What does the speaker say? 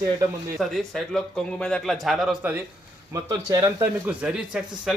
Item ఉంది. అది side లో కొంగు మీద అట్లా జాలర్ వస్తుంది. మొత్తం చీరంతా మీకు జరీ చెక్స్ సెల్ఫ్.